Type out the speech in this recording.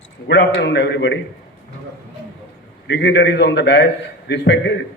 Good afternoon, everybody. Dignitaries on the dais, respected